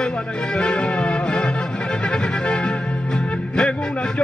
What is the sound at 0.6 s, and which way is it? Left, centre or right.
Music, centre.